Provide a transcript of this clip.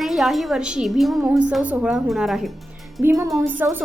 याही वर्षी भीम महोत्सव सोहळा होणार आहे. भीम महोत्सव.